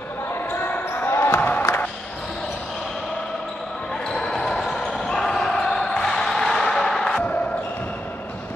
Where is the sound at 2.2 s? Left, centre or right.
Centre.